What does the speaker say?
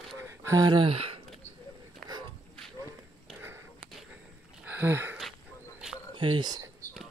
Ada. Guys.